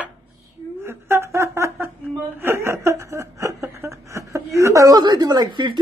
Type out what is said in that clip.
You mother. I was waiting for like 50